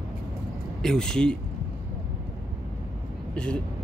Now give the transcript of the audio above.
Et aussi,